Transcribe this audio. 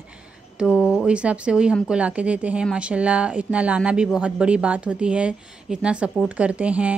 तो उस हिसाब से वही हमको ला के देते हैं। माशाल्लाह इतना लाना भी बहुत बड़ी बात होती है, इतना सपोर्ट करते हैं।